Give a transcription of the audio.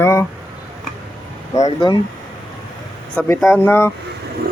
No? Tawag doon? Sabitan, no?